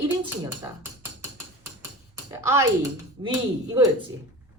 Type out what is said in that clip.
1인칭이었다. I, we 이거였지.